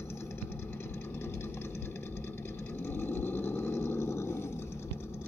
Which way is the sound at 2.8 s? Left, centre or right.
Left.